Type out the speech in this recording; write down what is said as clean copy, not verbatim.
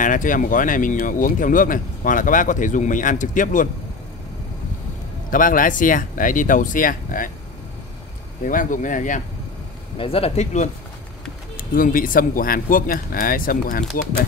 Ra cho em một gói này mình uống theo nước này, hoặc là các bác có thể dùng mình ăn trực tiếp luôn. Các bác lái xe, đấy, đi tàu xe, đấy. Thì các bác dùng cái này cho em. Đấy, rất là thích luôn. Hương vị sâm của Hàn Quốc nhá. Đấy, sâm của Hàn Quốc đây.